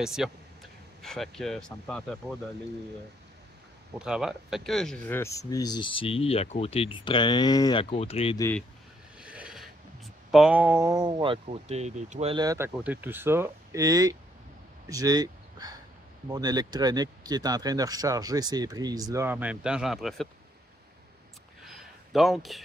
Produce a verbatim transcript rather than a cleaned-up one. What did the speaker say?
Fait que ça me tentait pas d'aller euh, au travers. Fait que je suis ici, à côté du train, à côté des du pont, à côté des toilettes, à côté de tout ça. Et j'ai mon électronique qui est en train de recharger ces prises-là en même temps. J'en profite. Donc,